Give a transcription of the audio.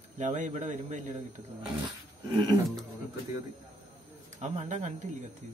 ലവ ഇവിടെ വരുമ്പോ ഇല്ലടാ കിട്ടത്തുള്ളൂ. കത്തി കത്തി. ആ മണ്ട കണ്ടില്ലേ കത്തി.